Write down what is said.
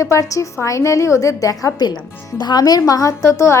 পারছি ফাইনালি ওদের দেখা পেলাম। ধামের মাহাত্ম্য তো।